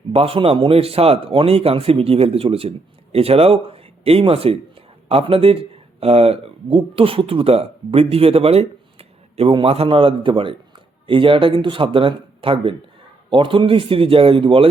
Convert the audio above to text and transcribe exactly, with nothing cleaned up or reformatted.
বাসনা, মনের স্বাদ অনেকাংশে মিটিয়ে ফেলতে চলেছেন। এছাড়াও এই মাসে আপনাদের গুপ্ত শত্রুতা বৃদ্ধি পেতে পারে এবং মাথা নাড়া দিতে পারে। এই জায়গাটা কিন্তু সাবধানে থাকবেন। অর্থনৈতিক স্থিতির জায়গায় যদি বলা।